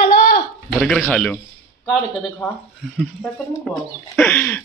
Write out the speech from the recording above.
Burger खा लो। काट के दिखा। बर्गर में खुआओ।